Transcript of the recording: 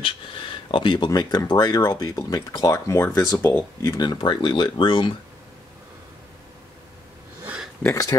I'll be able to make them brighter. I'll be able to make the clock more visible, even in a brightly lit room. Next